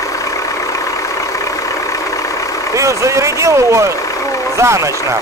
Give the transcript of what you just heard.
Ты зарядил его за ночь, нахуй.